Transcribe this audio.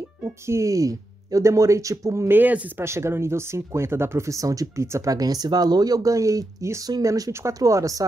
O que eu demorei tipo meses pra chegar no nível 50 da profissão de pizza pra ganhar esse valor, e eu ganhei isso em menos de 24 horas, sabe?